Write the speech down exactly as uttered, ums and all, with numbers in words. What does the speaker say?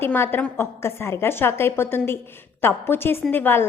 మాత్రం ఒక్కసారిగా షాక్ అయిపోతుంది. తప్పు చేసింది వాళ్ళ.